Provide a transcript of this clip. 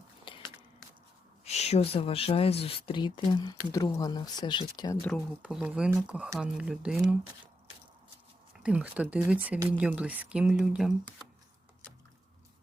Що заважає зустріти друга на все життя, другу половину, кохану людину, тим, хто дивиться відео, близьким людям?